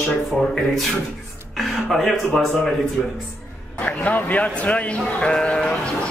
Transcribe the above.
Check for electronics. I have to buy some electronics. And now we are trying.